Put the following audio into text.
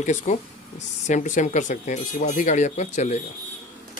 इसको same to same कर सकते हैं, उसके बाद ही गाड़ी आपका चलेगा।